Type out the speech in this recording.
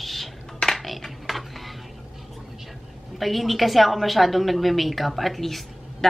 Ayan. Pag hindi kasi ako masyadong nagme-makeup, at least.